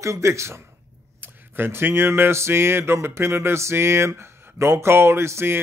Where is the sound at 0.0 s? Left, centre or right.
Right.